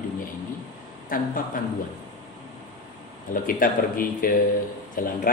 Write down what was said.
Dunia ini tanpa panduan. Kalau kita pergi ke jalan raya.